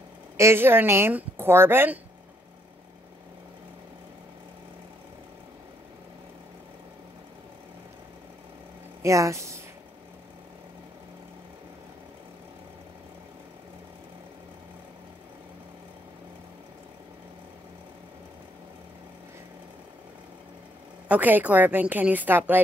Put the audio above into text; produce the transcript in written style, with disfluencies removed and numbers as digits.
Is your name Corbin? Yes. Okay, Corbin, can you stop lighting?